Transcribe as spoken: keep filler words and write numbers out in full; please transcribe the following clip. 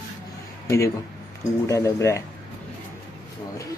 ये देखो पूरा दब रहा है। और।